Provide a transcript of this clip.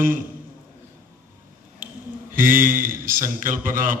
ही संकल्पना.